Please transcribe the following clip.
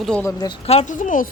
Bu da olabilir. Karpuzu mu olsun?